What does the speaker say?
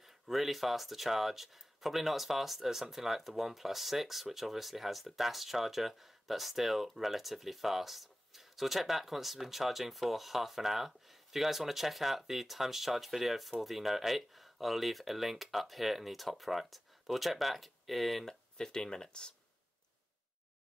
Really fast to charge. Probably not as fast as something like the OnePlus 6, which obviously has the DAS charger, but still relatively fast. So we'll check back once it's been charging for half an hour. If you guys want to check out the time to charge video for the Note 8, I'll leave a link up here in the top right. But we'll check back in 15 minutes.